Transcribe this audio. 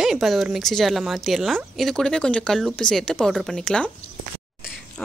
இப்போ அதை ஒரு மிக்ஸி ஜாரில் மாற்றிடலாம். இது கூடவே கொஞ்சம் கல்லுப்பு சேர்த்து பவுடர் பண்ணிக்கலாம்.